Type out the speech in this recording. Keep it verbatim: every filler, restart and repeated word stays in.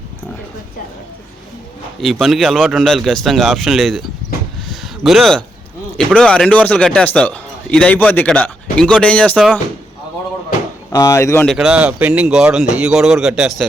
ఇక్కడికి వచ్చి అలవాటు చేసుకున్నాను. ఈ పనికి అలవాటు ఉండాలి ఖచ్చితంగా, ఆప్షన్ లేదు. గురు, ఇప్పుడు ఆ రెండు వరుసలు కట్టేస్తావు, ఇది అయిపోద్ది ఇక్కడ. ఇంకోటి ఏం చేస్తావు? ఆ, ఇదిగోండి ఇక్కడ పెండింగ్ గోడ ఉంది, ఈ గోడ కూడా కట్టేస్తారు.